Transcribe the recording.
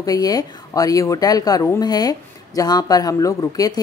गई है और ये होटल का रूम है जहाँ पर हम लोग रुके थे।